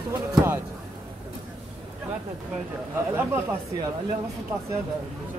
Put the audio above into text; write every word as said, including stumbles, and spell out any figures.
ما تتفاجئ. الاب ما طلع السيارة، قال لي بس نطلع السيارة.